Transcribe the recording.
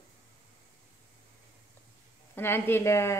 أنا عندي.